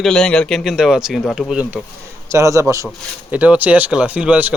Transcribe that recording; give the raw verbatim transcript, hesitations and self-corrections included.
লেহেঙ্গার কেন কেন দেওয়া আছে কিন্তু হাঁটু পর্যন্ত, চার হাজার পাঁচশো। এটা হচ্ছে ash colour, silver ash colour.